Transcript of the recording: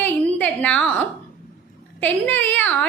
இந்த நாம் தென்னறிய.